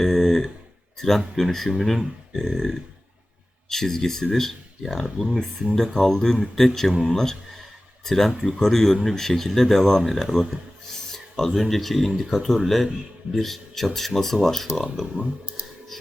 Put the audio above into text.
trend dönüşümünün çizgisidir. Yani bunun üstünde kaldığı müddetçe mumlar trend yukarı yönlü bir şekilde devam eder. Bakın, az önceki indikatörle bir çatışması var şu anda bunun.